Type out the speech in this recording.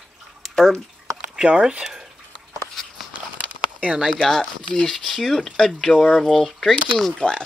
Herb jars. And I got these cute, adorable drinking glasses.